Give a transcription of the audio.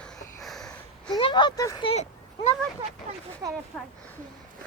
No bo to w końcu teleporcie.